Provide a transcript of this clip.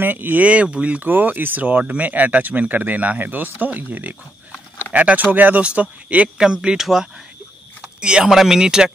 ये व्हील को इस रॉड में अटैचमेंट कर देना है दोस्तों। ये देखो अटैच हो गया दोस्तों, एक कंप्लीट हुआ। ये हमारा मिनी ट्रैक्टर।